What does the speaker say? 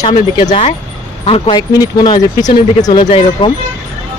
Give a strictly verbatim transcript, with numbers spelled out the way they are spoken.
সামনের দিকে যায়, আর কয়েক মিনিট মনে হয় যে পিছনের দিকে চলে যায় এরকম।